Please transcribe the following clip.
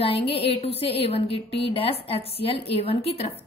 जाएंगे A2 से A1 की T dash HCl A1 की तरफ।